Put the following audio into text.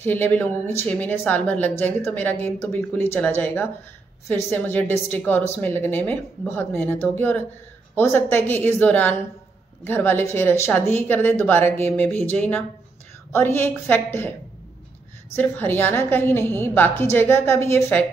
खेलने भी लोगों की 6 महीने साल भर लग जाएंगे, तो मेरा गेम तो बिल्कुल ही चला जाएगा। फिर से मुझे डिस्ट्रिक्ट और उसमें लगने में बहुत मेहनत होगी और हो सकता है कि इस दौरान घर वाले फिर शादी ही कर दें, दोबारा गेम में भेजे ही ना। और ये एक फैक्ट है, सिर्फ हरियाणा का ही नहीं बाकी जगह का भी ये फैक्ट।